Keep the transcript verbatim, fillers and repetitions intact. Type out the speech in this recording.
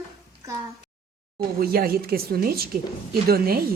Ка. Ягідки сунички і до неї.